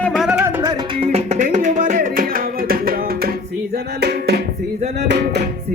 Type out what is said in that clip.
మనలందరికీ dengue malaria వచ్చురా. సీజనలు సీజనలు.